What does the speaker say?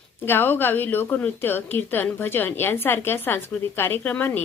गावोगावी लोकनृत्य, कीर्तन, भजन यांसारख्या सांस्कृतिक कार्यक्रमांनी.